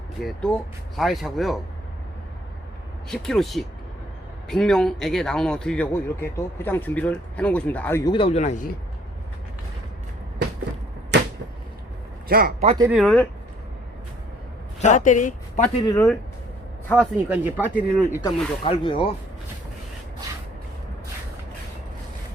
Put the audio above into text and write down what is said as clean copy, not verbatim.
이제 또 4회차고요. 10kg씩 100명에게 나눠 드리려고 이렇게 또 포장 준비를 해 놓은 것입니다. 아, 여기다 올려놔야지. 자, 배터리를. 배터리. 배터리를 사왔으니까 이제 배터리를 일단 먼저 갈고요.